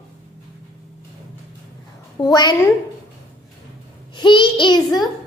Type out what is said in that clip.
When he is